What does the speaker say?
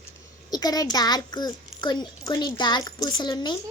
ఇక్కడ డార్క్ కొన్ని డార్క్ పూసలు ఉన్నాయి.